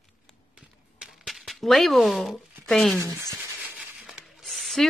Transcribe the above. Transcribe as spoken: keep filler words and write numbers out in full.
Label things.